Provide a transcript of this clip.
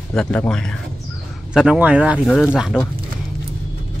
Giật ra ngoài ra. Giật nó ngoài ra thì nó đơn giản thôi.